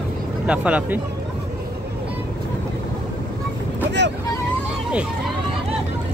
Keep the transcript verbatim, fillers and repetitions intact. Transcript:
লাফালাফি। এই।